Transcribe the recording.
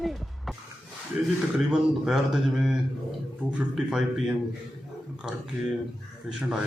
ایہہ جی تقریباً دوپہر دے جیویں 2:55 PM کر کے پیشنٹ آئے۔